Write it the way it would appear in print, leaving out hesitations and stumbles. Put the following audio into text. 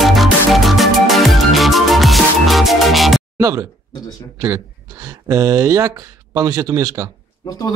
Dobry. Serdecznie. Czekaj. Jak panu się tu mieszka? No to.